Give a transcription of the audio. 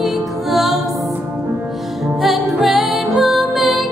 Close, and rain will make.